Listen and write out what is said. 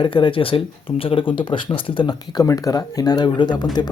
Add करायची असेल, तुमच्याकडे कोणते प्रश्न असतील तर नक्की कमेंट करा. येणाऱ्या व्हिडिओत आपण ते.